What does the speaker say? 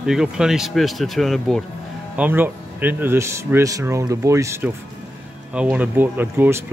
You've got plenty of space to turn a boat. I'm not into this racing around the buoy stuff. I want a boat that goes.